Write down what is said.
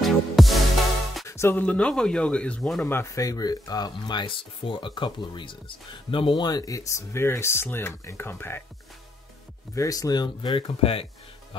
So the Lenovo Yoga is one of my favorite mice for a couple of reasons. Number one, it's very slim and compact. Very slim, very compact.